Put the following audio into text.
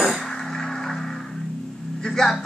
You've got